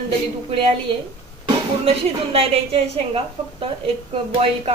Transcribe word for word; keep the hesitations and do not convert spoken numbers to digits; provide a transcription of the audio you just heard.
दणदणीत उकळी आली आहे. पूर्ण शिजून नाही द्यायच्या शेंगा, फक्त एक बॉईल.